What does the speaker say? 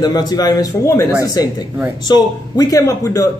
The multivitamins for women, it's the same thing. Right. So we came up with the